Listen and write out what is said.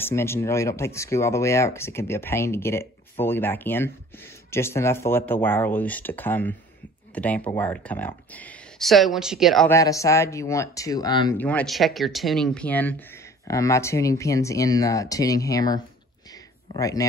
I mentioned earlier, don't take the screw all the way out because it can be a pain to get it fully back in. Just enough to let the wire loose to come, the damper wire to come out. So once you get all that aside, you want to check your tuning pin. My tuning pin's in the tuning hammer right now.